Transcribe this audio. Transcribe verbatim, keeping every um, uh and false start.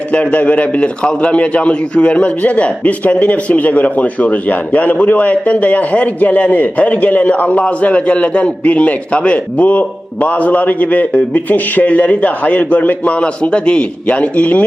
Dertlerde verebilir. Kaldıramayacağımız yükü vermez bize de. Biz kendi nefsimize göre konuşuyoruz yani. Yani bu rivayetten de yani her geleni, her geleni Allah Azze ve Celle'den bilmek. Tabi bu bazıları gibi bütün şerleri de hayır görmek manasında değil. Yani ilmi